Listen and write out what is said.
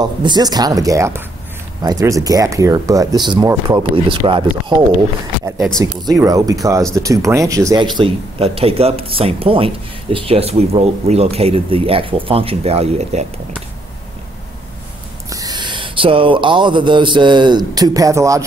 This is kind of a gap, right? There is a gap here, but this is more appropriately described as a hole at x equals 0 because the two branches actually take up the same point. It's just we've relocated the actual function value at that point. So all of those two pathological